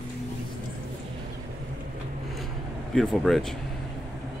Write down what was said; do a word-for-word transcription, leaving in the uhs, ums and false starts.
Beautiful bridge.